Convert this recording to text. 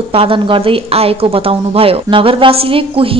उत्पादन गर्दै आएको बताउनुभयो। नगरवासीले कुही।